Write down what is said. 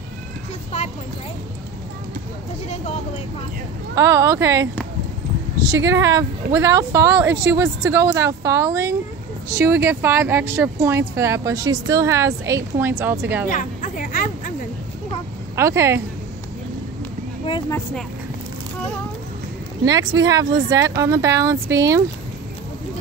She has 5 points, right? Because she didn't go all the way across. Oh, okay. She could have, without fall, if she was to go without falling, she would get 5 extra points for that, but she still has 8 points altogether. Yeah, okay, I'm good. Okay. Where's my snack? Next, we have Lizette on the balance beam.